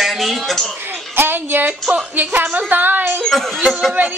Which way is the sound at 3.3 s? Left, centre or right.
Centre.